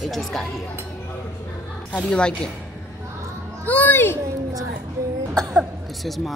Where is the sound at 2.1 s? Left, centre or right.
Centre.